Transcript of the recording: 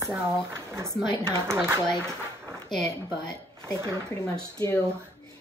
So this might not look like it, but they can pretty much do